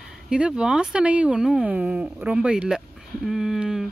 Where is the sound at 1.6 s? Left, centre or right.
Right.